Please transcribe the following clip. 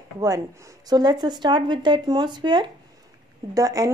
1. So let's start with the atmosphere. The